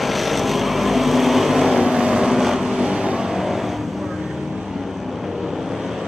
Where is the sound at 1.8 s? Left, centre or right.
Centre.